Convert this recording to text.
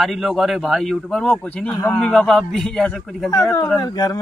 लोग अरे भाई यूट्यूबर वो कुछ नहीं, मम्मी पापा भी ऐसे कुछ गलती है तुरंत। घर में।